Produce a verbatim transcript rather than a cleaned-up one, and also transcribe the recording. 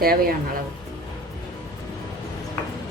தேவையான அளவு.